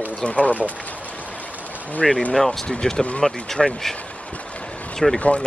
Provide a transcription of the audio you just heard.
And horrible. Really nasty, just a muddy trench. It's really quite